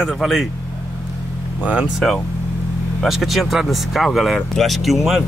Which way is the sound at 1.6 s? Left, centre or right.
Centre.